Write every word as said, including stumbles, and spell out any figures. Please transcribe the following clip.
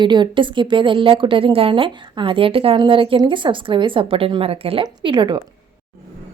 Video ഒട്ടും skip ചെയ്ത് എല്ലാ കൂട്ടുകാരും കാണണേ. ആദ്യമായിട്ട് കാണുന്നവരൊക്കെ ആണെങ്കിൽ സബ്സ്ക്രൈബ് ചെയ്ത് സപ്പോർട്ട് ചെയ്യാൻ മറക്കല്ലേ. വീട്ടിലോട്ട് പോകാം.